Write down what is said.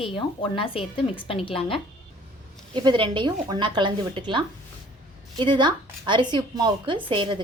ஒன்றா சேர்த்து மிக்ஸ் பண்ணிக்கலாங்க. இப்போ இது ரெண்டையும் ஒன்றா கலந்து விட்டுக்கலாம். இதுதான் அரிசி உப்புமாவுக்கு செய்கிறதுக்கு.